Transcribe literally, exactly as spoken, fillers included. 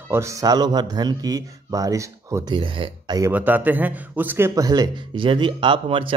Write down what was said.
और सालों भर धन की बारिश होती रहे। आइए बताते हैं। उसके पहले यदि आप हमारे।